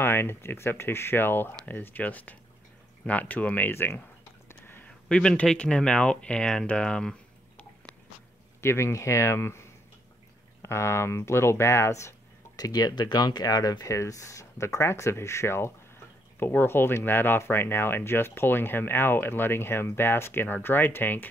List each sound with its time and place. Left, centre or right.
0.0 s speech: left
3.7 s speech: left
4.5 s a sound: left
4.8 s speech: centre
8.5 s speech: left
12.5 s speech: left